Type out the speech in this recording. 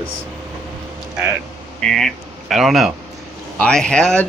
I don't know. I had